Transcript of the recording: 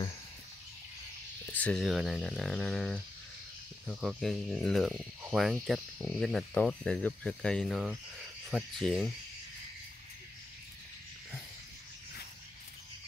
Xơ dừa này là nó có cái lượng khoáng chất cũng rất là tốt để giúp cho cây nó phát triển.